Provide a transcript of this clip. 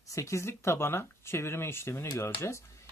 8'lik tabana çevirme işlemini göreceğiz.